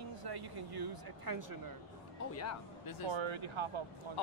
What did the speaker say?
Means that you can use a tensioner. Oh yeah, this is for the hop up.